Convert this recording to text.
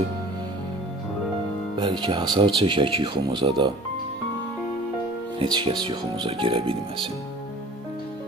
Bəlkə hasar çəkək yuxumuza da, heç kəs yuxumuza girə bilməsin.